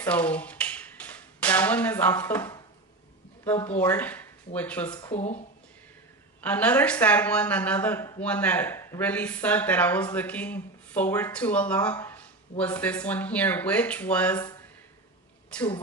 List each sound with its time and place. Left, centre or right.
0.0 s a sound: centre
3.4 s speech: centre
5.0 s speech: left
6.4 s speech: centre